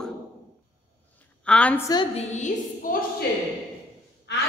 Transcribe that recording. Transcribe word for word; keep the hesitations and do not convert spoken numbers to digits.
Answer these questions.